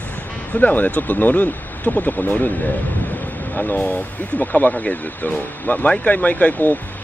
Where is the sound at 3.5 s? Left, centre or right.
Left.